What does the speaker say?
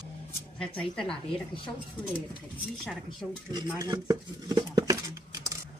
还在在那里那个小区嘞，那个底下那个小区，马上子底下。